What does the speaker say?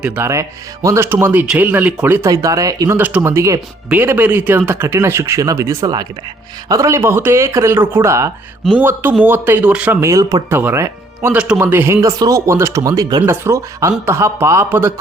ಇದ್ದಾರೆ. ಒಂದಷ್ಟು ಮಂದಿ ಜೈಲಿನಲ್ಲಿ ಕೊಳಿತಾ ಇದ್ದಾರೆ. ಇನ್ನೊಂದಷ್ಟು ಮಂದಿಗೆ ಬೇರೆ ಬೇರೆ ರೀತಿಯಾದಂಥ ಕಠಿಣ ಶಿಕ್ಷೆಯನ್ನು ವಿಧಿಸಲಾಗಿದೆ. ಅದರಲ್ಲಿ ಬಹುತೇಕರೆಲ್ಲರೂ ಕೂಡ 30-35 ವರ್ಷ ಮೇಲ್ಪಟ್ಟವರೇ. ಒಂದಷ್ಟು ಮಂದಿ ಹೆಂಗಸರು, ಒಂದಷ್ಟು ಮಂದಿ ಗಂಡಸರು. ಅಂತಹ ಪಾಪದ.